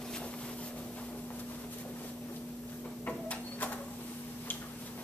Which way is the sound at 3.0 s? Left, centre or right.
Centre.